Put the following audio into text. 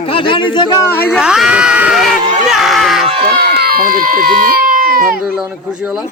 দেখলেনই তো অনেক কষ্ট করে কিন্তু আমাদের মাছটা আমাদের কেচিনে আলহামদুলিল্লাহ অনেক খুশি হলাম।